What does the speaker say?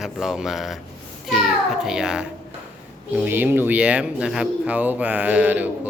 ครับเรามาที่พัทยา หนูยิ้มหนูแย้มนะครับเขามาดู